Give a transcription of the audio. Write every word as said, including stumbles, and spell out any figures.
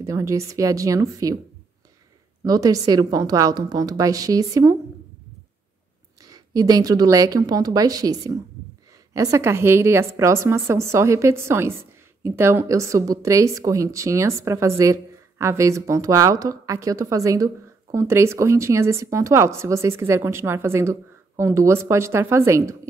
Deu uma desfiadinha no fio. No terceiro ponto alto, um ponto baixíssimo. E dentro do leque, um ponto baixíssimo. Essa carreira e as próximas são só repetições. Então, eu subo três correntinhas pra fazer a vez do ponto alto. Aqui eu tô fazendo com três correntinhas esse ponto alto. Se vocês quiserem continuar fazendo com duas, pode estar fazendo.